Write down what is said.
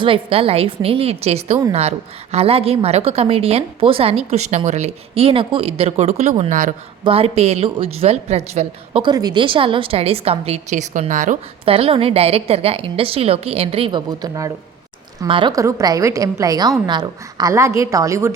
వైఫ్గా లైఫ్ని లీడ్ చేస్తూ ఉన్నారు. అలాగే మరొక కమీడియన్ పోసాని కృష్ణమురళి. ఈయనకు ఇద్దరు కొడుకులు ఉన్నారు. వారి పేర్లు ఉజ్వల్, ప్రజ్వల్. ఒకరు విదేశాల్లో స్టడీస్ కంప్లీట్ చేసుకున్నారు. త్వరలోనే డైరెక్టర్గా ఇండస్ట్రీలోకి ఎంట్రీ ఇవ్వబోతున్నాడు. మరొకరు ప్రైవేట్ ఎంప్లాయీగా ఉన్నారు. అలాగే టాలీవుడ్.